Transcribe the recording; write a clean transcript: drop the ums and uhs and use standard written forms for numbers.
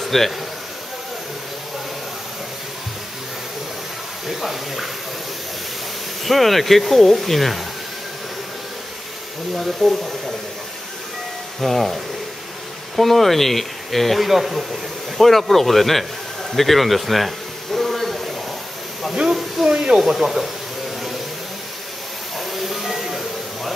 で。そうやね、結構大きいね。お庭でポール立てたらいいのか。うん。このように、ホイラープロフでね、できるんですね。 10分以上持ちますよ。